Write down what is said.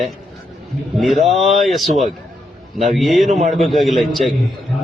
ನಿರಾಯಸವಾಗಿ ನಾವೇನು ಮಾಡಬೇಕಾಗಿಲ್ಲ ಹೆಚ್ಚಾಗಿ.